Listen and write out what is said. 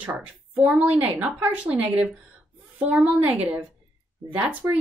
Charge, formally negative, not partially negative, formal negative. That's where